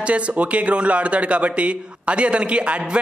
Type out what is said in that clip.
Matches ఒకే గ్రౌండ్లో ఆడతాడు కాబట్టి అది అతనికి.